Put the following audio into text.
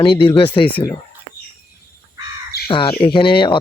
পানি দীর্ঘস্থায়ী ছিল। আর এখানে।